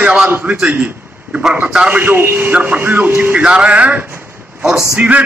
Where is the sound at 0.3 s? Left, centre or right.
Right.